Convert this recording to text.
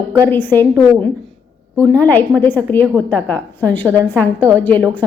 लवकर रिसेंट होऊन पुन्हा लाईफमध्ये सक्रिय होता का? संशोधन सांगतं, जे लोक.